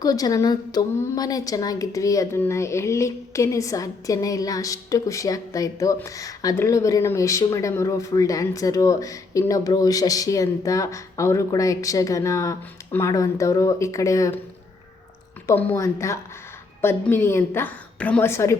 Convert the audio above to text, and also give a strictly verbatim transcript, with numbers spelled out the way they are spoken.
ಜನನೂ ತುಂಬಾ ಚೆನ್ನಾಗಿದ್ವಿ. ಅದನ್ನು ಹೇಳಲಿಕ್ಕೇ ಸಾಧ್ಯನೇ ಇಲ್ಲ, ಅಷ್ಟು ಖುಷಿ ಆಗ್ತಾಯಿತ್ತು. ಅದರಲ್ಲೂ ಬೇರೆ ನಮ್ಮ ಯಶು ಮೇಡಮ್ ಅವರು ಫುಲ್ ಡ್ಯಾನ್ಸರು, ಇನ್ನೊಬ್ಬರು ಶಶಿ ಅಂತ ಅವರು ಕೂಡ ಯಕ್ಷಗಾನ ಮಾಡುವಂಥವ್ರು. ಈ ಕಡೆ ಪಮ್ಮು ಅಂತ, ಪದ್ಮಿನಿ ಅಂತ, ಪ್ರಮೋ ಸಾರಿ.